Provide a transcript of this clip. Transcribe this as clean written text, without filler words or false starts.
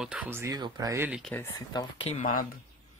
Outro fusível pra ele, que esse tava queimado.